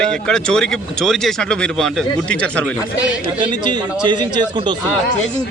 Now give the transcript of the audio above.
ఎక్కడ చోరీ చేసినట్లు మీరు అంటే గుర్తించారు సార్ వీళ్ళు? ఇక్కడ నుంచి చేజింగ్ చేసుకుంటూ వస్తున్నారు. చేజింగ్.